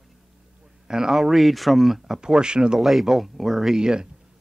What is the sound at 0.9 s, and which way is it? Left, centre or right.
Speech, centre.